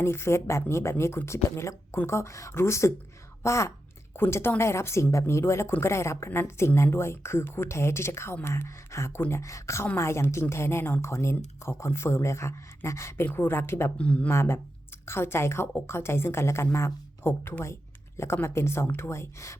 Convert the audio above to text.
Manifest แบบนี้แบบนี้คุณคิดแบบนี้แล้วคุณก็รู้สึกว่าคุณจะต้องได้รับสิ่งแบบนี้ด้วย และคุณก็ได้รับนั้นสิ่งนั้นด้วย คือคู่แท้ที่จะเข้ามาหาคุณเนี่ยเข้ามาอย่างจริงแท้แน่นอนขอเน้นขอ confirm เลยค่ะนะเป็นคู่รักที่แบบมาแบบเข้าใจเข้าอกเข้าใจซึ่งกันและกันมากหกถ้วย แล้วก็มาเป็นสองถ้วย